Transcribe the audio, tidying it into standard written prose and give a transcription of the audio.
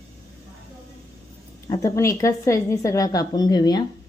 आता आपण एकाच साईजनी सगळा कापून घेऊया.